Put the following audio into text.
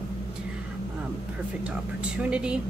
Perfect opportunity.